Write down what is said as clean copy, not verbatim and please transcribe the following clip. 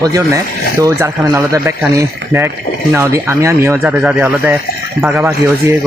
Ojiyonne. To jar karone olode bekkani bek hi nang hoide ami amiyo jade jade olode bagabagi oi jeyegoi.